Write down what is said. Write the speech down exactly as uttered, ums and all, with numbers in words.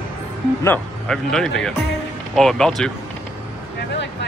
No, I haven't done anything yet. Oh, I'm about to.